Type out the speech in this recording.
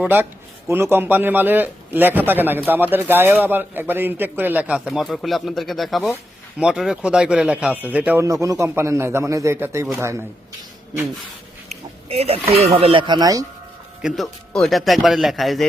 Product কোনো কোম্পানির মালে লেখা থাকে না, কিন্তু আমাদের গায়েও আবার একবারে ইনটেক করে লেখা আছে। মোটর খুলে আপনাদেরকে দেখাবো, মোটরে খোদাই করে লেখা আছে, যেটা অন্য কোনো কোম্পানির নাই। যেমন এই যে এটাতেই বোধ হয় নাই, এই দেখো এভাবে লেখা নাই, কিন্তু ওইটাতে একবারে লেখা। এই যে।